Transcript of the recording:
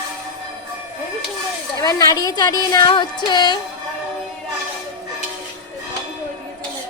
এবার নাড়িয়ে চাড়িয়ে নেওয়া হচ্ছে।